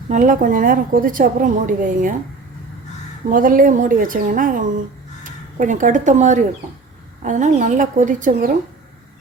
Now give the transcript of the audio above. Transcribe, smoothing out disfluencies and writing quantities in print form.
நல்லா கொஞ்சம் நேரம் கொதிச்ச அப்புறம் மூடி வைங்க. முதல்ல மூடி வச்சிங்கன்னா கொஞ்சம் கடுத்த மாதிரி இருக்கும். அதனால் நல்லா கொதிச்ச அப்புறம்.